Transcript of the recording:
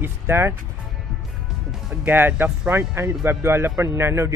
Is that get the front end web developer NanoDB